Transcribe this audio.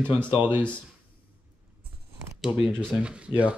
To install these, it'll be interesting. Yeah.